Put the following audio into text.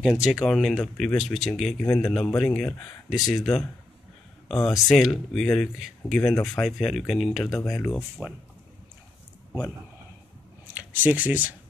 You can check on in the previous which is given the numbering here. This is the cell we are given the 5 here. You can enter the value of 1 1. 6 is.